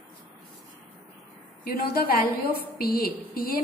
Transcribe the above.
You know the value of PA. PA.